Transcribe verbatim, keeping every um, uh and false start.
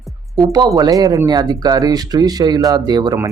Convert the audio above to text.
ಉಪ ವಲಯಾರಣ್ಯಾಧಿಕಾರಿ ಶ್ರೀಶೈಲ ದೇವರಮನಿ.